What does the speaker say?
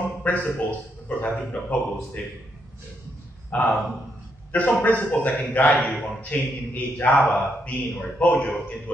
Principles, of course, I have to put a pogo stick. There's some principles that can guide you on changing a Java bean or a POJO into